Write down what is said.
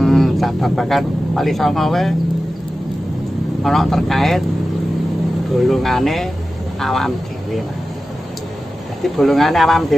Sak babagan Wali Songo wae ana terkait bolongane awam dhewe, Mas. Jadi bolongane awam dhewe.